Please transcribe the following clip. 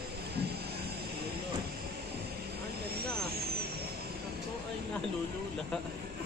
Ayan na. Ayan na. Ako ay nalulula.